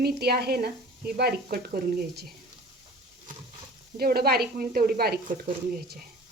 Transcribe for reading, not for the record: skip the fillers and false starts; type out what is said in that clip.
मेथी आहे ना, ही बारीक कट करून घ्यायची. जेवढं बारीक होईल तेवढी बारीक कट करून घ्यायची.